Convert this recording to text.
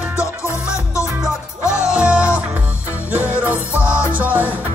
Dokumentów brak, o! Nie rozpaczaj.